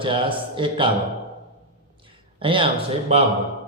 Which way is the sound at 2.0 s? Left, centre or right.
Centre.